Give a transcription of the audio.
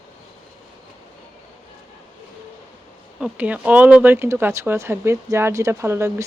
ওকে, all over কিন্তু কাজ করা থাকবে। যার যেটা ভালো লাগবে।